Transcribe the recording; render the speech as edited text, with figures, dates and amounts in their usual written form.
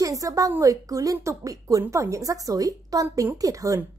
Chuyện giữa ba người cứ liên tục bị cuốn vào những rắc rối, toan tính thiệt hơn.